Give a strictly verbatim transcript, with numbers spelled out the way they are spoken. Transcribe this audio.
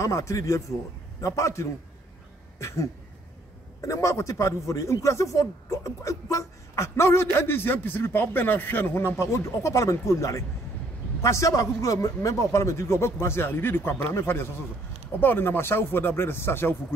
Ama atere deɛ afiri hɔ na party no ɛne mo akɔte party foforɔ de nkurasefoɔ dɔ nkura. Ah, na wohwɛ N D C M P bi pa ɔbɛn na hwɛ ne ho nam pa ɔkɔ parliament kɔ onware. Kwasia baako bi kura member of parliament bi kura ɔbɛ Kumase a ne di de Kwabena mefa deɛ sɔsɔ so ɔba ɔde nam ahyɛwofoɔ da brɛ de sisa ahyɛwofoɔ.